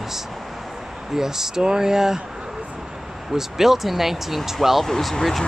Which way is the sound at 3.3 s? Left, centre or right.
Centre.